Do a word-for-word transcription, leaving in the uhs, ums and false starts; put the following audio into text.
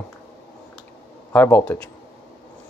High voltage.